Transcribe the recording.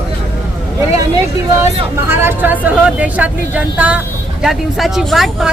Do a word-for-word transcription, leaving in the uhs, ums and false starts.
गेले अनेक दिवस महाराष्ट्रासह देशातली जनता ज्या दिवसाची वाट पाहत.